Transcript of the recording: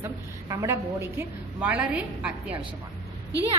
നമ്മുടെ ബോഡിക്ക് വളരെ അത്യാവശ്യമാണ്. ഇനി.